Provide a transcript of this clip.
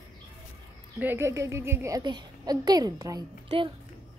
Agay, agay, agay, agay, agay, agay. Agay, red rider.